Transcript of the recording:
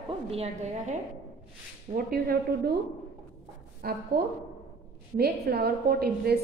आपको दिया गया है। What you have to do, आपको make flower pot impress.